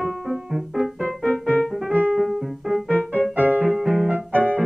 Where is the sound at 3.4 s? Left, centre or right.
Right.